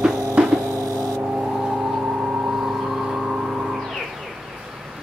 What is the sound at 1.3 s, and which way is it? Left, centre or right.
Vehicle, right.